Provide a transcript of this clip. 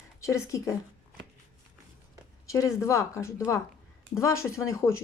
Через скільки? Через два, кажуть, два. Два щось вони хочуть.